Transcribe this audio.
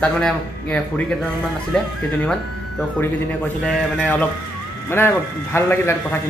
তাত মানে খুৰী কেইজনমান আছিলে, কেইজনীমান। তো খুৰীকেইজনীয়ে কৈছিলে মানে অলপ মানে ভাল লাগিলে কথাখিনি।